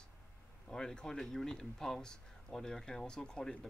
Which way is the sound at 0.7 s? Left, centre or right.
Centre.